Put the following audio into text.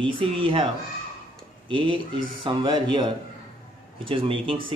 We see we have A is somewhere here, which is making